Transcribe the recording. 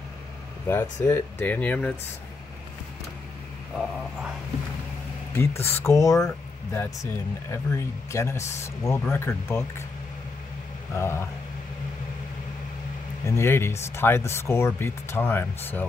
That's it. Dan Yamnitz beat the score that's in every Guinness World Record book in the 80s. Tied the score, beat the time. So